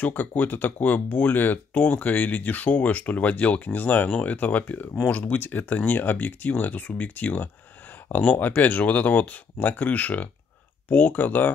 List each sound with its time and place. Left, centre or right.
0.0 s speech: left